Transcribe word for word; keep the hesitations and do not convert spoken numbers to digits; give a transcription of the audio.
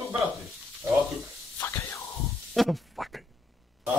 Тук, брат ли? Ела тук. Fuck you. Fuck.